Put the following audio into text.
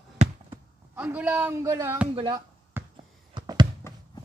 Angola, Angola, Angola.